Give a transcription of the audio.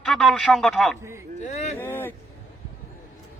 দল সংগঠন।